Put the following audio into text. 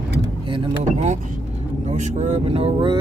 And the little bumps, no scrub and no rub.